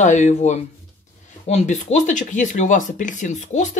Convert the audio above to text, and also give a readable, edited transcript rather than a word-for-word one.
Его. Он без косточек. Если у вас апельсин с косточкой,